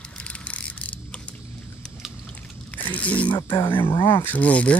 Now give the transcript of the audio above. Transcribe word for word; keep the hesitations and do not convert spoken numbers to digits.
Get him up out of them rocks a little bit.